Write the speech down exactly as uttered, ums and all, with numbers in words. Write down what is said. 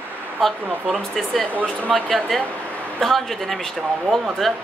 Aklıma forum sitesi oluşturmak geldi. Daha önce denemiştim ama olmadı.